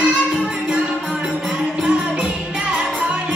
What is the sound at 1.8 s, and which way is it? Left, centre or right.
Music, right.